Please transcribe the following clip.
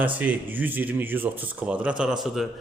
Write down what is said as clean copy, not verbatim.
Sahəsi 120-130 kvadrat arasıdır.